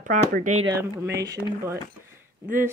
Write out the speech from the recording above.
Proper data information, but this.